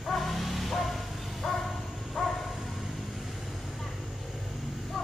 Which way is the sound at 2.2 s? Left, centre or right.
Centre.